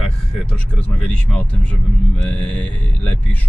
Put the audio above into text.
Troszkę rozmawialiśmy o tym, żebym lepiej